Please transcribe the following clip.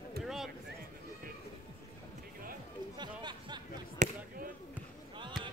Hey, Rob.